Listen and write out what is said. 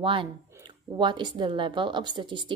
1. What is the level of statistical